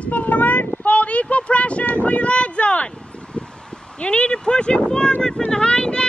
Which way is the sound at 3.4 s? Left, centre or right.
Left.